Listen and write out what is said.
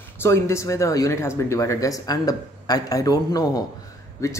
So in this way the unit has been divided, guys, and I don't know which